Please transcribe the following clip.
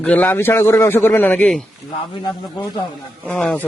লাভি ছাড়া গরুর ব্যবসা করবেন না নাকি? লাভই না থাকলে গরু তো হবে না। আচ্ছা।